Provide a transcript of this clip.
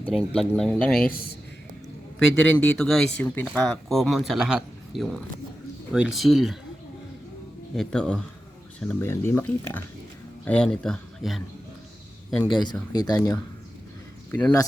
Drain plug ng langis. Pwede rin dito guys, yung pinaka common sa lahat, yung oil seal. Ito oh. Saan na ba yun? Di makita. Ayan ito. Ayan. Yan guys, oh. Kita nyo. Pinunas.